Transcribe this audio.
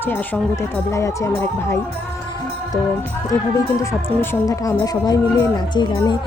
আর সঙ্গতে তবলায় আছে আমার এক ভাই। তো এভাবেই কিন্তু সপ্তমীর সন্ধ্যাটা আমরা সবাই মিলে নাচে গানে।